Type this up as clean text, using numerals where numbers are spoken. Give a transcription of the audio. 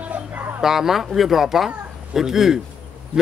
Ta maman ou bien ton papa, et puis.